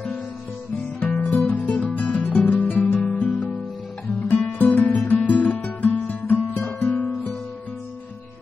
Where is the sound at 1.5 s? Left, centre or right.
Left.